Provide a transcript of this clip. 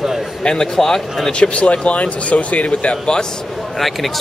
and the clock and the chip select lines associated with that bus, and I can